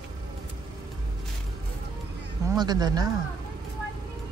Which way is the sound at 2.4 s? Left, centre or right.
Centre.